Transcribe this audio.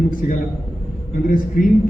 ಸಿಗಲ್ಲ. ಅಂದರೆ ಸ್ಕ್ರೀನ್.